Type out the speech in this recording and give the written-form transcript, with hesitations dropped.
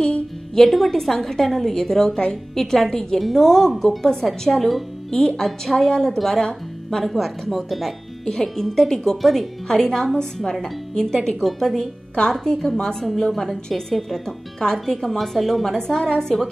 ఎటువంటి సంఘటనలు ఎదురవుతాయి? ఇట్లాంటి ఎన్నో గొప్ప సత్యాలు ఈ అధ్యాయాల ద్వారా మనకు అర్థమవుతున్నాయి. ఇహ ఇంతటి గొప్పది హరినామ స్మరణ, ఇంతటి గొప్పది కార్తీక మాసంలో మనం చేసే వ్రతం. కార్తీక మాసంలో మనసారా శివ